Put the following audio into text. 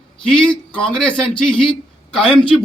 ही काँग्रेस यांची ही कायमची.